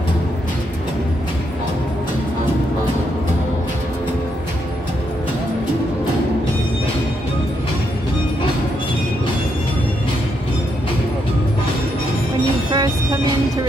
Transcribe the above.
When you first come into